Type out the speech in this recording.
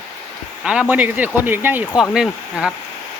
เอาละมื้อนี้ก็จะขนอีกยังอีกคอกหนึงนะครับ